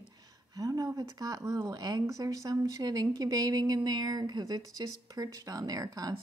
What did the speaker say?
I don't know if it's got little eggs or some shit incubating in there because it's just perched on there constantly.